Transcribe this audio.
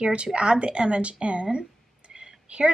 Here to add the image in. Here's